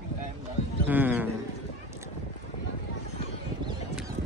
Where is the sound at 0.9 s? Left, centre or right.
Centre.